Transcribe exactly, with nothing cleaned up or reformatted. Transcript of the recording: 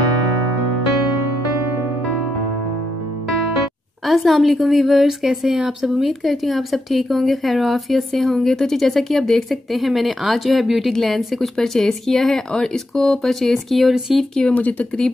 अस्सलाम वालेकुम व्यूअर्स, कैसे हैं आप सब? उम्मीद करती हूँ आप सब ठीक होंगे, खैर आफियत से होंगे। तो जी जैसा कि आप देख सकते हैं, मैंने आज जो है ब्यूटी ग्लैंड से कुछ परचेज़ किया है और इसको परचेज़ किए और रिसीव किए हुए मुझे तकरीबन।